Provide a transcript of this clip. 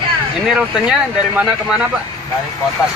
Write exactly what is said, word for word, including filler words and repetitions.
Ini rutenya dari mana ke mana, Pak? Dari kota.